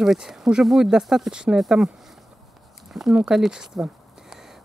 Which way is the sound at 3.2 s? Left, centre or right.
Centre.